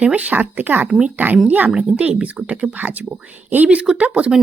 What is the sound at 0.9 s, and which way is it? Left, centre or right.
Speech, right.